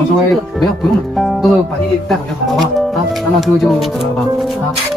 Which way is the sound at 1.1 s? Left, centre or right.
Centre.